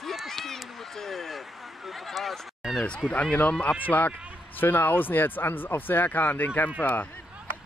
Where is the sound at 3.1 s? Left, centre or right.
Left.